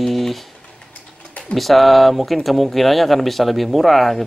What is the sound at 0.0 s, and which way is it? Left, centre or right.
Typing, centre.